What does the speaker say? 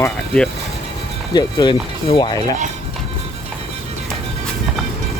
เยอะ เยอะเกินไม่ไหวแล้ว